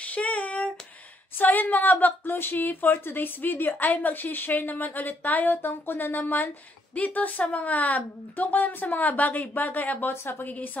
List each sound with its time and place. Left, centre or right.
0.0 s a sound: left
1.4 s a woman's voice: left
10.2 s a woman's voice: left
10.5 s a woman's voice: left